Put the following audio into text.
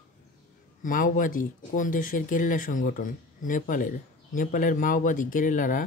মাওবাদী কোন দেশের গেরিলা সংগঠন? নেপালের। নেপালের মাওবাদী গেরিলারা।